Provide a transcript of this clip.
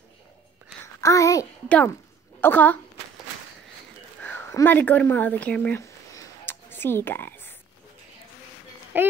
I ain't dumb. Okay? I'm about to go to my other camera. See you guys.